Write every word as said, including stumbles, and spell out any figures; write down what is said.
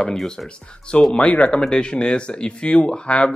Users. So my recommendation is, if you have